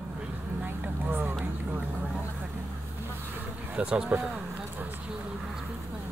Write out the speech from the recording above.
Night of the 17th could work for them. That sounds perfect.